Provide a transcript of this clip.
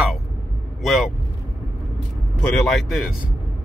Well, put it like this.